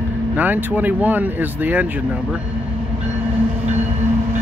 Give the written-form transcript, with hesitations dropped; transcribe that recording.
921 is the engine number.